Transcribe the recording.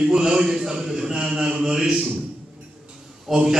Λαού για 65 να αναγνωρίσουμε. Όποια